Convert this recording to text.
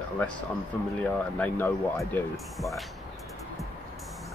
Unless I'm familiar and they know what I do, like.